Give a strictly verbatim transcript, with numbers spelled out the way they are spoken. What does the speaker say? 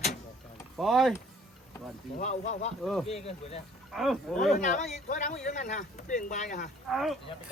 ไป ว่าว่าว่า เออ เอา ถอยหน้ามาอีกถอยหน้ามาอีกแล้วนั่นฮะเปลี่ยนบายฮะ